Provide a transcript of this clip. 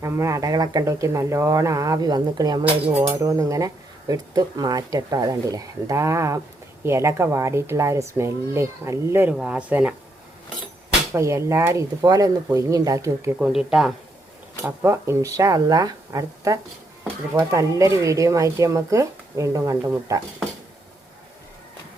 നമ്മൾ അടകളൊക്കെ ഉണ്ടാക്കി നല്ലോണം ആവി വന്നിക്കണേ. നമ്മളിന്ന് ഓരോന്നിങ്ങനെ എടുത്ത് മാറ്റട്ടോ. അതുണ്ടില്ലേ എന്താ ഇലൊക്കെ വാടിയിട്ടുള്ള ആ ഒരു സ്മെല്ല്, നല്ലൊരു വാസന. അപ്പോൾ എല്ലാവരും ഇതുപോലെ ഒന്ന് പുഴുങ്ങി ഉണ്ടാക്കി നോക്കിക്കൊണ്ടിട്ടാ. അപ്പോൾ ഇൻഷാ അല്ലാ അടുത്ത ഇതുപോലെ നല്ലൊരു വീഡിയോ ആയിട്ട് നമുക്ക് വീണ്ടും കണ്ടുമുട്ടാം.